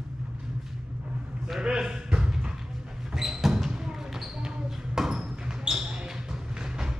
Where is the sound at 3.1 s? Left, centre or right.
Centre.